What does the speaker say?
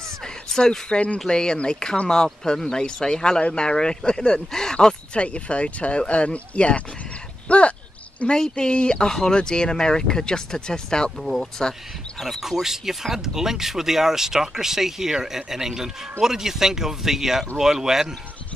So friendly, and they come up and they say, hello, Marilyn, and ask to take your photo, and yeah. But maybe a holiday in America just to test out the water. And of course, you've had links with the aristocracy here in England. What did you think of the royal wedding?